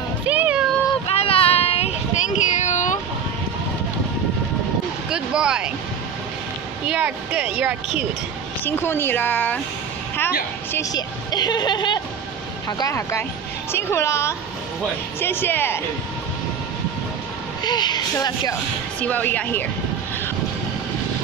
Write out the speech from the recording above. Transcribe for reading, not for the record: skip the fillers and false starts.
See you. Bye bye. Thank you. Good boy. You are good. You are cute. 辛苦你了。好，谢谢。好乖，好乖，辛苦了。不会。谢谢。So let's go see what we got here.